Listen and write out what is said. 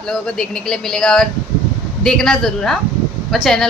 लोगों को देखने के लिए मिलेगा और देखना ज़रूर। हाँ, और चैनल।